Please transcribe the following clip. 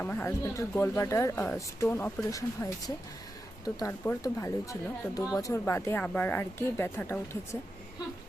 আমার হাজব্যান্ডের gallbladder stone operation হয়েছে, তো তারপর তো ভালোই ছিল। তো 2 বছর বাদে আবার আর কি ব্যথাটা উঠেছে।